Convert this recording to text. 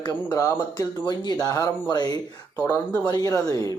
கிராமத்தில் துவங்கி நகரம் வரை தொடர்ந்து வருகிறது.